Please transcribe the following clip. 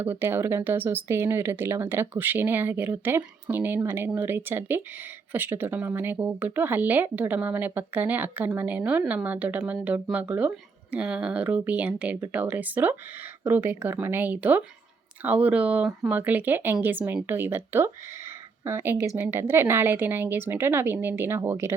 ಆಗುತ್ತೆ. ಅವ್ರಿಗಂತೂ ಸುಸ್ತು ಏನೂ ಇರೋದಿಲ್ಲ, ಒಂಥರ ಖುಷಿನೇ ಆಗಿರುತ್ತೆ. ಇನ್ನೇನು ಮನೆಗೂ ರೀಚ್ ಆದ್ವಿ. ಫಸ್ಟು ದೊಡ್ಡಮ್ಮ ಮನೆಗೆ ಹೋಗ್ಬಿಟ್ಟು, ಅಲ್ಲೇ ದೊಡ್ಡಮ್ಮ ಮನೆ ಪಕ್ಕನೇ ಅಕ್ಕನ ಮನೆಯೂ, ನಮ್ಮ ದೊಡ್ಡಮ್ಮನ ದೊಡ್ಡ ಮಗಳು ರೂಬಿ ಅಂತ ಹೇಳ್ಬಿಟ್ಟು ಅವ್ರ ಹೆಸರು, ರೂಬೇಕವ್ರ ಮನೆ ಇದು. ಅವರು ಮಗಳಿಗೆ ಎಂಗೇಜ್ಮೆಂಟು ಇವತ್ತು. ಎಂಗೇಜ್ಮೆಂಟ್ ಅಂದರೆ ನಾಳೆ ದಿನ ಎಂಗೇಜ್ಮೆಂಟು, ನಾವು ಹಿಂದಿನ ದಿನ ಹೋಗಿರೋದು.